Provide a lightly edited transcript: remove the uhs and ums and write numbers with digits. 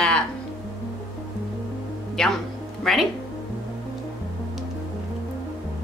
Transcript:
That. Yum. Ready?